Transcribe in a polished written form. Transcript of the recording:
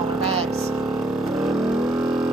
Bags.